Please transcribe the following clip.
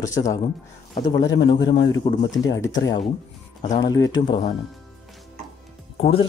ഉറച്ചതാകും. അത് വളരെ മനോഹരമായ ഒരു കുടുംബത്തിന്റെ അടിത്തറയാകും. അതാണല്ലോ ഏറ്റവും പ്രധാനം. കൂടുതൽ.